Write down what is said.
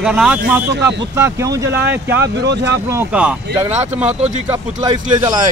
जगरनाथ महतो का पुतला क्यों जलाए, क्या विरोध है आप लोगों का? जगन्नाथ महतो जी का पुतला इसलिए जलाया।